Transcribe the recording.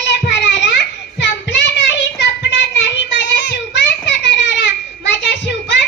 भरारा संपला नाही, संपणार नाही माझ्या शिवबांचा दरारा, माझ्या शिवबांचा.